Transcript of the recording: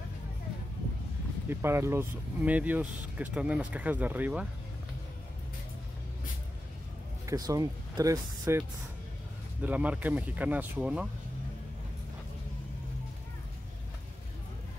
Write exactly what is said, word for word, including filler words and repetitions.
Y para los medios que están en las cajas de arriba, que son tres sets de la marca mexicana Suono.